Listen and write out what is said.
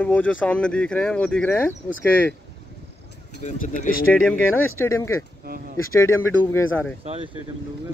वो जो सामने दिख रहे हैं वो दिख रहे हैं उसके स्टेडियम के ना, स्टेडियम के स्टेडियम भी डूब गए सारे। स्टेडियम डूब गए।